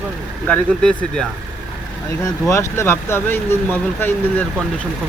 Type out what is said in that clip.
গাড়ি কিন্তু এসি দেওয়া। আর এখানে ধোয়া আসলে ভাবতে হবে ইঞ্জিন মোবিল খায়, ইঞ্জিনের কন্ডিশন খুব।